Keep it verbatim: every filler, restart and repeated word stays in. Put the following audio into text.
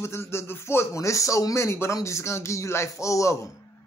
With the, the, the fourth one. There's so many, but I'm just gonna give you like four of them.